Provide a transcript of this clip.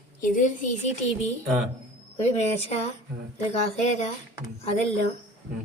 ഇതൊരു CCTV, ഒരു മേശ, ഒരു കസേര, അതെല്ലാം.